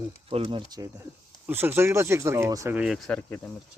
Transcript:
फुल मिरची आहे. सगळीकडेच एकसारखी. हो, सगळी एकसारखी आहे मिरची.